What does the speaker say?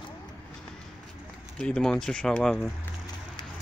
Bu idmançı uşaqlardır.